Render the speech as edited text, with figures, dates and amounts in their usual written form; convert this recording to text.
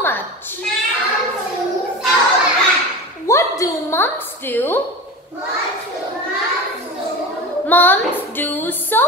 Much. What do moms do? Moms do so